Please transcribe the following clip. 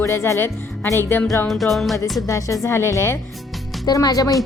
गोड्या झाल्यात आणि एकदम राऊंड राऊंडमध्ये सुद्धा अशा झालेल्या आहेत. तर माझ्या.